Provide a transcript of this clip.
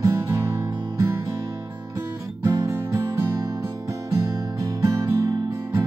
(no speech)